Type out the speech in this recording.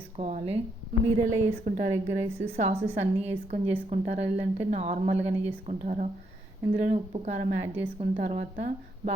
చేసుకోవాలి. మీరు ఎలా చేసుకుంటారు egg rice? Sauces అన్నీ వేసుకొని చేసుకుంటారా, లేదంటే నార్మల్గానే చేసుకుంటారా? ఇందులోనే ఉప్పు కారం యాడ్ చేసుకున్న తర్వాత.